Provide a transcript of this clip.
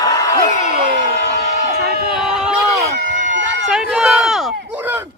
잘 가. 잘 가. 물은.